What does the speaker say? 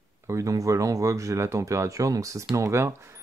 Ah oui, donc voilà, on voit que j'ai la température, donc ça se met en vert.